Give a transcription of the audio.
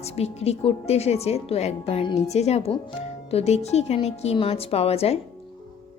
বিক্রি করতে এসেছে, তো একবার নিচে যাব, তো দেখি এখানে কি মাছ পাওয়া যায়।